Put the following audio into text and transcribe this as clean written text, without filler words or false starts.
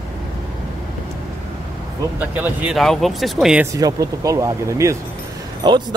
Vamos daquela geral, vamos, vocês conhecem já o protocolo Águia, não é mesmo? A outra.